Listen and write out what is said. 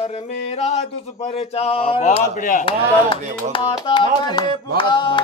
मेरा दुष्प्रचार। बहुत बढ़िया। धरती माता करे पुकार।